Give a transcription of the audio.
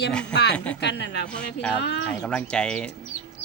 ยี่ยมบ้านคือกันนั่นล่ะพ่อแม่พี่ ครับ น้อง ให้กำลังใจ